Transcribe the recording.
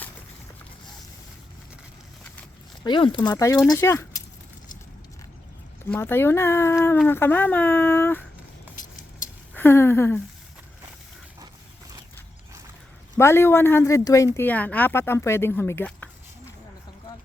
Ayun, tumatayo na siya. Tumatayo na, mga kamama. Bali, 120 yan. Apat ang pwedeng humiga.